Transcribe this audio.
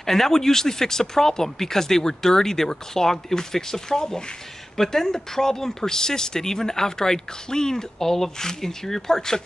And that would usually fix the problem because they were dirty, they were clogged, it would fix the problem. But then the problem persisted even after I'd cleaned all of the interior parts. So